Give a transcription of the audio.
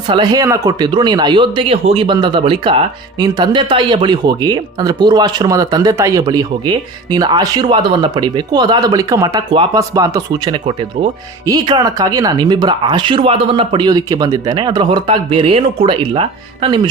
ಸಲಹೆಯನ್ನ ಕೊಟ್ಟಿದ್ರು, ನೀನು ಅಯೋಧ್ಯೆಗೆ ಹೋಗಿ ಬಂದದ ಬಳಿಕ ನೀನು ತಂದೆ ತಾಯಿಯ ಬಳಿ ಹೋಗಿ, ಅಂದ್ರೆ ಪೂರ್ವಾಶ್ರಮದ ತಂದೆ ತಾಯಿಯ ಬಳಿ ಹೋಗಿ ನೀನು ಆಶೀರ್ವಾದವನ್ನು ಪಡಿಬೇಕು, ಅದಾದ ಬಳಿಕ ಮಠಕ್ಕೆ ವಾಪಸ್ ಬಾ ಅಂತ ಸೂಚನೆ ಕೊಟ್ಟಿದ್ರು. ಈ ಕಾರಣಕ್ಕಾಗಿ ನಾನು ನಿಮ್ಮಿಬ್ಬರ ಆಶೀರ್ವಾದವನ್ನು ಪಡೆಯೋದಕ್ಕೆ ಬಂದಿದ್ದೇನೆ, ಅದರ ಹೊರತಾಗಿ ಬೇರೇನೂ ಕೂಡ ಇಲ್ಲ. ನಾನು ನಿಮ್ಮ